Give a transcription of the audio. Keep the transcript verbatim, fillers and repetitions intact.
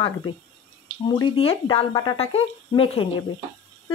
মাখবে, মুড়ি দিয়ে ডাল বাটাটাকে মেখে নেবে।